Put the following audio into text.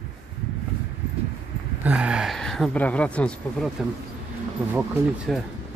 Dobra, wracam z powrotem w okolice.